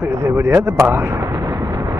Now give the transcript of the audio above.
They were at the bar.